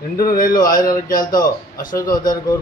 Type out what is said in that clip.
నిండు నూరేళ్లు ఆయురారోగ్యాలతో అశ్వత.